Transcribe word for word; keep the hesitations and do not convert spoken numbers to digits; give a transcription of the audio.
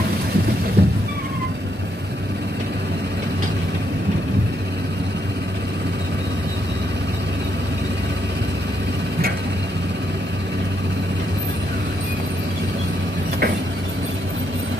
(no speech)